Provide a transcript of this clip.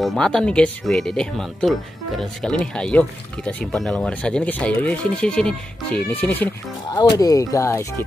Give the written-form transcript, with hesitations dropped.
Mata nih guys. Wede deh, mantul. Keren sekali nih. Ayo kita simpan dalam wadah saja nih guys. Ayo, ayo sini sini sini. Sini sini sini. Ayo deh guys.